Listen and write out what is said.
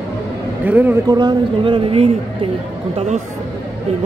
Guerrero, recordar es volver a vivir y te contador.